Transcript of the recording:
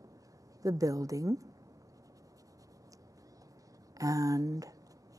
the building and